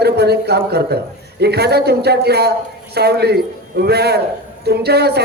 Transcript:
पणे काम करतात. एखाद्या तुमच्या या सावली वेळ तुमच्या या.